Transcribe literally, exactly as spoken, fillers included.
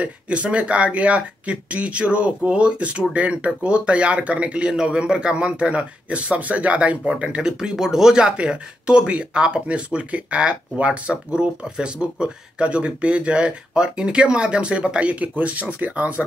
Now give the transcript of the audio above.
इसमें कहा गया कि टीचरों को स्टूडेंट को तैयार करने के लिए नवंबर का मंथ है ना, ये सबसे ज्यादा इंपॉर्टेंट है। यदि प्री बोर्ड हो जाते हैं तो भी आप अपने स्कूल के app, WhatsApp group, Facebook का जो भी पेज है और इनके माध्यम से बताइए कि क्वेश्चंस के आंसर।